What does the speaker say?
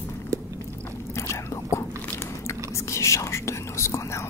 J'aime beaucoup ce qui change de nous, ce qu'on a.